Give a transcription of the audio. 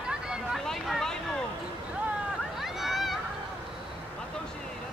Lajnu, lajnu! Matouši!